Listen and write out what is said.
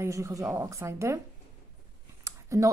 Jeżeli chodzi o Oxide. No.